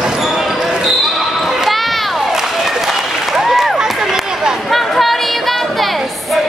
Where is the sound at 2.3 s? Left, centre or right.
Centre.